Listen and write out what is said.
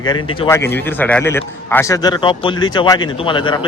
गॅरंटीचे वाघिणी विक्रीसाठी आलेले आहेत. अशा जर टॉप क्वालिटीच्या वाघिणी तुम्हाला जर आपल्या